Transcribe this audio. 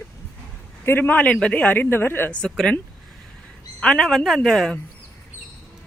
திருமால் என்பதை அறிந்தவர் சுக்கிரன். ஆனால் வந்து அந்த